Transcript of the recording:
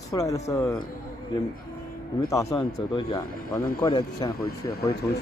出来的时候也没打算走多远，反正过点钱回去，回重庆。